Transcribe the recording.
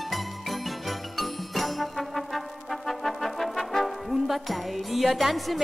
Hun var dejlig at danse med.